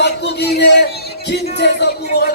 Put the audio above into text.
바꾸기 위해 김태섭 후보가.